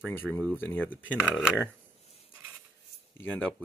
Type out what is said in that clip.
Springs removed and you have the pin out of there, you end up